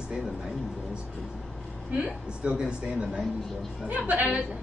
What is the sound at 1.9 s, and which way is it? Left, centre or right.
Speech, right.